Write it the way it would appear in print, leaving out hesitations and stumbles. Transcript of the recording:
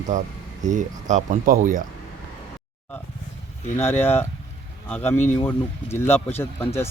हे आता आपण पाहूया. येणाऱ्या आगामी निवडणूक जिल्हा परिषद पंचायत.